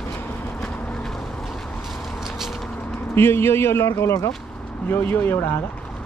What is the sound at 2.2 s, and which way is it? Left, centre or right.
Vehicle, centre.